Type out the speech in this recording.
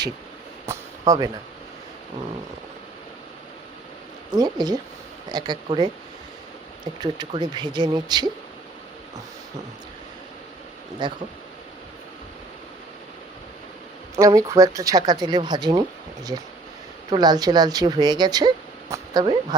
ঠিক হবে না। নিয়ে এই যে এক এক করে একটু একটু করে ভেজে নিচ্ছি। দেখো, আমি খুব একটা ছাঁকা তেলে ভাজিনি, এই যে একটু লালচে লালচে হয়ে গেছে, তবে।